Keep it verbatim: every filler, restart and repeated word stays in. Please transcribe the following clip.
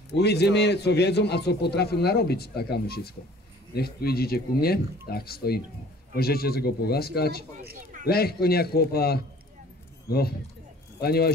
Uwidzimy, co wiedzą, a co potrafią narobić taka musicko. Niech tu idziecie ku mnie. Tak, stoimy. Możecie tego pogłaskać. Lekko, nie chłopa. No, panie.